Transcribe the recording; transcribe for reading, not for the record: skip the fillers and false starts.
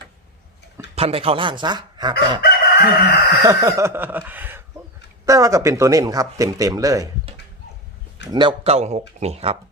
พันไปเข้าล่างซะ58 แต่ว่าก็เป็นตัวเน้นครับ เต็มๆเลย แนว96นี่ครับ